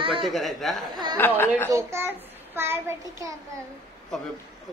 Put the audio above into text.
Birthday करायचा. एकच पाय बटी करणार.